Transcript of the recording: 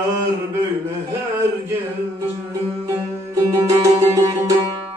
Böyle her gece.